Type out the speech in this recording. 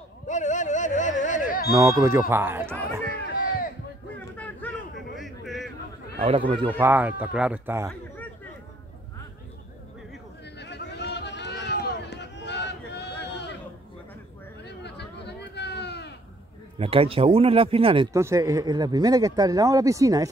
Dale, dale, dale, dale, dale. No, cometió falta ahora. Ahora cometió falta, claro está. La cancha 1 es la final, entonces es la primera que está al lado de la piscina.